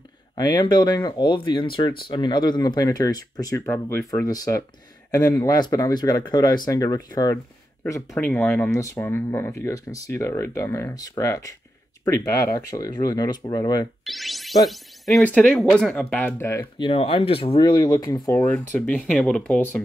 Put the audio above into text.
I am building all of the inserts, I mean, other than the Planetary Pursuit probably for this set. And then last but not least, we got a Kodai Senga rookie card. There's a printing line on this one. I don't know if you guys can see that right down there. Scratch. It's pretty bad, actually. It was really noticeable right away. But anyways, today wasn't a bad day. You know, I'm just really looking forward to being able to pull some